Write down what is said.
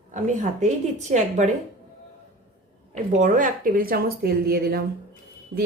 আমি হাতেই দিচ্ছি একবারে। বড় 1 টেবিল চামচ তেল দিয়ে দিলাম।